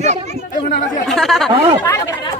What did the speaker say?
Oo.